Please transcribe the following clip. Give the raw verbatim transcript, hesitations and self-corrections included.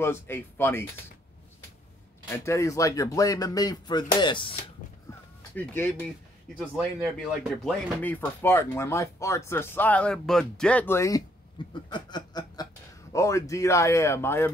Was a funny. And Teddy's like, you're blaming me for this. He gave me, he just laying there be like, you're blaming me for farting when my farts are silent but deadly. Oh, indeed I am. I am.